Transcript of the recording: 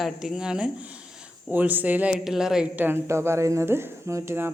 Starting ആണ്. ഹോൾസെയിലായിട്ടുള്ള റേറ്റാണ് കേട്ടോ പറയുന്നത്. 140.